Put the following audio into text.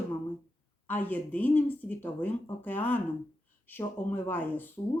А єдиним світовим океаном, що омиває сушу.